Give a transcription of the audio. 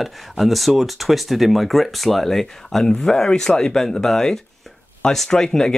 And the sword twisted in my grip slightly and very slightly bent the blade. I straightened it again.